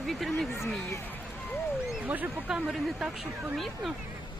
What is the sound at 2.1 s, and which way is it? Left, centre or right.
Speech, centre.